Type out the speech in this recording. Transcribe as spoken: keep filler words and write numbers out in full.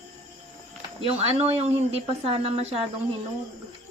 Yung ano, yung hindi pa sana masyadong hinog.